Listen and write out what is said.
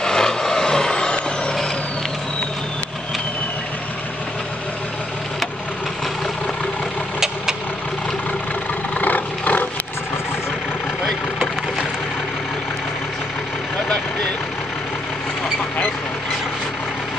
Go back a bit. Oh, fuck, hailstorm.